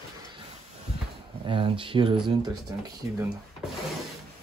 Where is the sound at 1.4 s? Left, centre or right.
Centre.